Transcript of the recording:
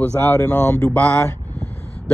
Was out in Dubai.